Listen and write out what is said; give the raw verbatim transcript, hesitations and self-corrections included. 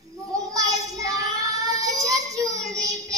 Mumbai's largest jewelry.